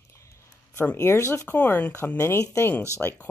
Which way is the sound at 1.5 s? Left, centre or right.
Left.